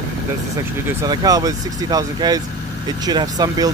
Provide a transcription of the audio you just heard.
Does this actually do? So the car with 60,000 Ks, it should have some build.